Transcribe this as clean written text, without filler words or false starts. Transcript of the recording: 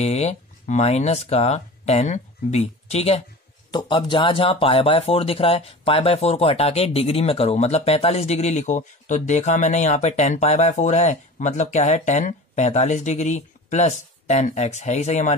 A minus का tan B, ठीक है। तो अब जहां जहां पाई बाय 4 दिख रहा है, पाई बाय 4 को हटा के डिग्री में करो, मतलब 45 डिग्री लिखो। तो देखा मैंने यहाँ पे tan pi by 4 है, मतलब क्या है tan 45 degree plus tan x है ही सही हमारे।